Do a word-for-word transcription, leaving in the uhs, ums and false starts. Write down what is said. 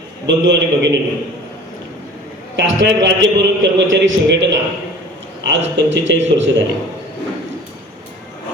बंधू आणि भगिनींनो, कास्ट्राईब राज्य परिवहन कर्मचारी संघटना आज पंचेचाळीस वर्ष झाली.